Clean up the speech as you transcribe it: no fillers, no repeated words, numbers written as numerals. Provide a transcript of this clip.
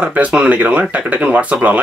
Place பண்ண நினைக்கிறவங்க டக்கு டக்குன்னு வாட்ஸ்அப்பில் வாங்க.